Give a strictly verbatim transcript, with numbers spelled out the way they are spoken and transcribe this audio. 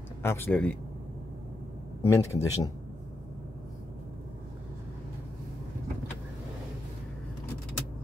Absolutely mint condition.